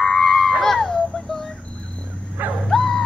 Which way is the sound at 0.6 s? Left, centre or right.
Centre.